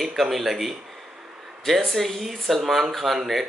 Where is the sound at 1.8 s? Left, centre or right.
Centre.